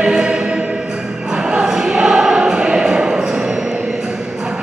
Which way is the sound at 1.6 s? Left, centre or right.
Centre.